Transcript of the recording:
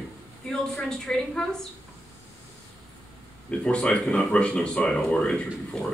The old French trading post? If Forsyth cannot rush them side, I'll order entry for